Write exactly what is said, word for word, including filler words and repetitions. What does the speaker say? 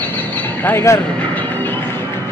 Tiger.